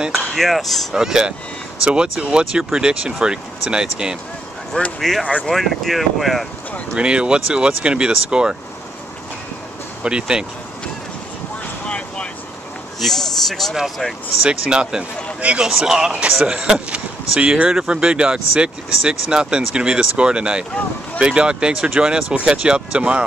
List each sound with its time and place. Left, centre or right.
0.3 s speech: centre
0.9 s speech: centre
4.7 s speech: left
5.5 s speech: centre
7.0 s speech: centre
10.0 s speech: centre
11.8 s vehicle: left
13.0 s speech: centre
14.4 s speech: centre